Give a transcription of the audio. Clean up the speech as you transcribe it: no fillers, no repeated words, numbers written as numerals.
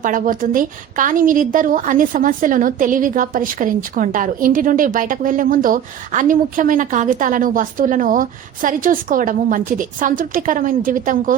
పడబోతుంది. కానీ మీరిద్దరూ అన్ని సమస్యలను తెలివిగా పరిష్కరించుకుంటారు. ఇంటి నుండి బయటకు వెళ్లే ముందు అన్ని ముఖ్యమైన కాగితాలను, వస్తువులను సరిచూసుకోవడము మంచిది. సంతృప్తికరమైన జీవితం.